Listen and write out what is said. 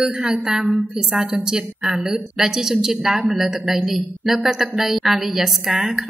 គឺហៅតាមភាសាជនជាតិអាលឺត ដែលជាជនជាតិដើមនៅលើទឹកដីនេះ។ នៅពេលទឹកដីអាលីយ៉ាស្កា